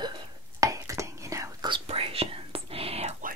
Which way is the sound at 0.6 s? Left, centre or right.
Centre.